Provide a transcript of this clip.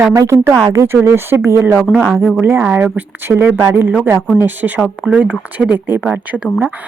জামাই কিন্তু আগে চলে এসছে, বিয়ের লগ্ন আগে বলে, আর ছেলের বাড়ির লোক এখন এসছে, সবগুলোই ঢুকছে, দেখতেই পারছো তোমরা।